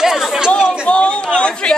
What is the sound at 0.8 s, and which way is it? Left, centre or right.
Speech, left.